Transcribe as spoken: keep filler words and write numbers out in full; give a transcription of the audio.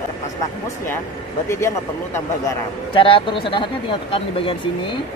Kertas lakmusnya, berarti dia nggak perlu tambah garam. Cara atur kesadarannya tinggal tekan di bagian sini.